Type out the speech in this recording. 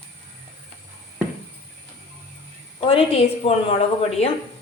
1 teaspoon മുളക് പൊടിയും.